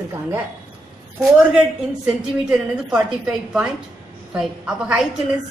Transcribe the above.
இருக்காங்க. ஃபோர்ஹெட் இன் சென்டிமீட்டர் என்னது? 45.5. அப்போ ஹைட் என்னது?